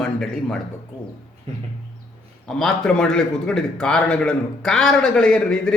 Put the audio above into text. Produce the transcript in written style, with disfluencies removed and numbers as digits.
ಮಂಡಳಿ ಮಾಡಬೇಕು. ಆ ಮಾತೃ ಮಂಡಳಿ ಕೂತ್ಕೊಂಡು ಇದು ಕಾರಣಗಳೇನು ರೀ?